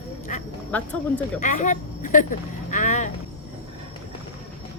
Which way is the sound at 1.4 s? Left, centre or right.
Left.